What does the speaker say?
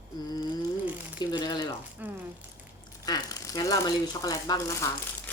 อืมชิมตัวนี้กันเลยเหรอ อืม อ่ะ งั้นเรามารีวิวช็อกโกแลตบ้างนะคะ